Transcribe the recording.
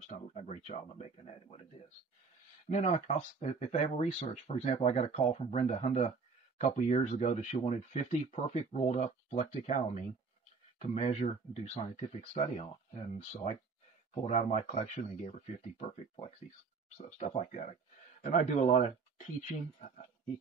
Done a great job of making that what it is. And then if they have a research, for example, I got a call from Brenda Hunda a couple of years ago that she wanted 50 perfect rolled up Flexicalymene to measure and do scientific study on. And so I pulled out of my collection and gave her 50 perfect flexis. So stuff like that. And I do a lot of teaching.